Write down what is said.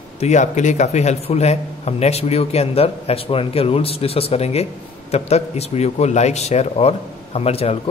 तो ये आपके लिए काफ़ी हेल्पफुल है। हम नेक्स्ट वीडियो के अंदर एक्सपोनेंट के रूल्स डिस्कस करेंगे। तब तक इस वीडियो को लाइक, शेयर और हमारे चैनल को।